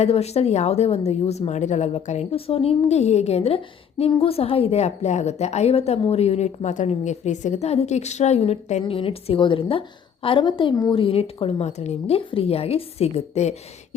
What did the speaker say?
ಕಳೆದ ವರ್ಷದಲ್ಲಿ ಯಾವುದೇ ಒಂದು ಯೂಸ್ ಮಾಡಿರಲ್ಲಲ್ವ ಕರೆಂಟು. ಸೊ ನಿಮಗೆ ಹೇಗೆ ಅಂದರೆ ನಿಮಗೂ ಸಹ ಇದೇ ಅಪ್ಲೈ ಆಗುತ್ತೆ. 53 ಯೂನಿಟ್ ಮಾತ್ರ ನಿಮಗೆ ಫ್ರೀ ಸಿಗುತ್ತೆ. ಅದಕ್ಕೆ extra unit 10 unit ಸಿಗೋದ್ರಿಂದ 63 ಯೂನಿಟ್ಗಳು ಮಾತ್ರ ನಿಮಗೆ ಫ್ರೀಯಾಗಿ ಸಿಗುತ್ತೆ.